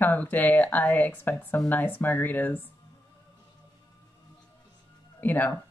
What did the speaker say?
Comic Book Day, I expect some nice margaritas. You know,